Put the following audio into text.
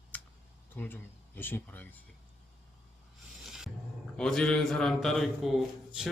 돈을 좀 열심히 벌어야겠어요. 어지른 사람 따로 있고.